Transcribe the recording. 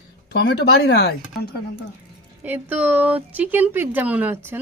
Tomato বাড়ি নাই। এ তো চিকেন পিৎজা মনে হচ্ছে।